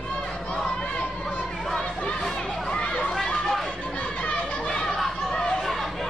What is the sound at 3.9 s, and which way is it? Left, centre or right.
Children playing, left.